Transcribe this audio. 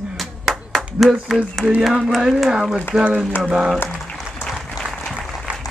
This is the young lady I was telling you about.